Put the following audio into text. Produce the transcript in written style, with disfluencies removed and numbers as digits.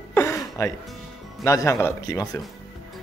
はい。7時半から来ますよ。